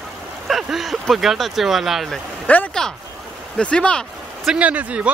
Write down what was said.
په ګټه چې ولاړ دی. هلکه نسیمه څنګه نسی؟